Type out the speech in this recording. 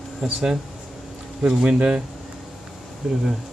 That's that. Little window, bit of a